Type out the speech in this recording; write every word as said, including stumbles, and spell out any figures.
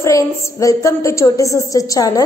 Friends, welcome to Chotu Sister channel.